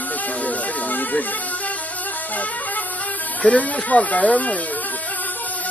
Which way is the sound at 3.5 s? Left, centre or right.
Left.